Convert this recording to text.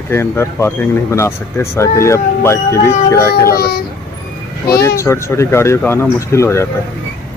के अंदर पार्किंग नहीं बना सकते साइकिल या बाइक की भी किराए के लालच में, और ये छोटी छोटी गाड़ियों का आना मुश्किल हो जाता है।